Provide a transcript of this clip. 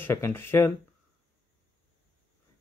Second shell.